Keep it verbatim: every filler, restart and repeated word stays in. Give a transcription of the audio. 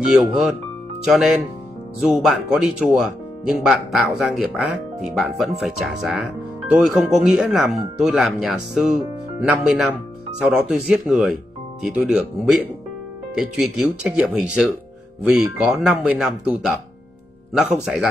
Nhiều hơn. Cho nên dù bạn có đi chùa nhưng bạn tạo ra nghiệp ác thì bạn vẫn phải trả giá. Tôi không có nghĩa là tôi làm nhà sư năm mươi năm, sau đó tôi giết người thì tôi được miễn cái truy cứu trách nhiệm hình sự vì có năm mươi năm tu tập. Nó không xảy ra.